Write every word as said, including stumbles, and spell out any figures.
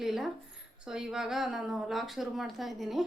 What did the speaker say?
ಇಲ್ಲ. ಸೊ ಇವಾಗ ನಾನು ವ್ಲಾಗ್ ಶುರು ಮಾಡ್ತಾ ಇದ್ದೀನಿ.